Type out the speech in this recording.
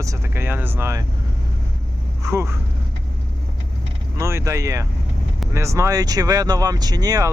Це таке, я не знаю. Фух. Ну і дає. Не знаю, чи видно вам чи ні, але.